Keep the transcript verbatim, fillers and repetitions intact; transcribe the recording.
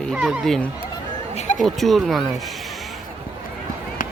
ঈদের দিন প্রচুর মানুষ।